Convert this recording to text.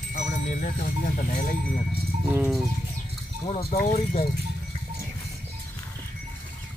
اپنے میلے تے آؤندیاں تے لے لئی دیاں۔ ہن اوہ دور ہی گئے۔